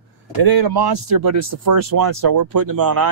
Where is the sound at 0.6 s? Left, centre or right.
Right.